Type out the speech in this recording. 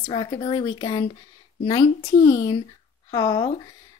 Rockabilly Weekend 19 haul.